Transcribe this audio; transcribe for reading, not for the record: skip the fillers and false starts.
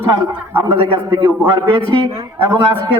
আপনাদের কাছ থেকে উপহার পেয়েছি এবং আজকে।